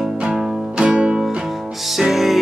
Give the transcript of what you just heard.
Say.